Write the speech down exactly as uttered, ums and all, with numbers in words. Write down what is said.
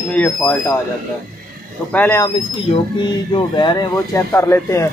में ये फॉल्ट आ जाता है। तो पहले हम इसकी योक की जो वायर है वो चेक कर लेते हैं।